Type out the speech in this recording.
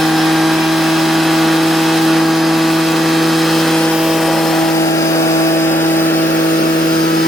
(no speech)